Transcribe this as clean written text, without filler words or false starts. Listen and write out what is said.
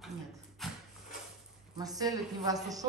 Нет. Марсель от вас ушел.